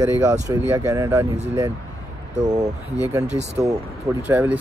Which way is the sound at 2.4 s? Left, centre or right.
Centre.